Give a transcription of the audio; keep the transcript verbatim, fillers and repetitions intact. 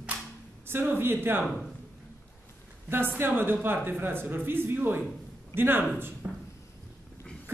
Să nu fie teamă. Dați teama deoparte, fraților. Fiți vioi, dinamici.